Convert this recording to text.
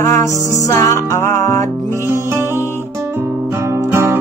Sasaad mi.